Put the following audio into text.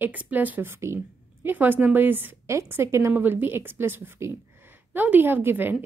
x plus 15. Okay, first number is x, second number will be x plus 15. Now they have given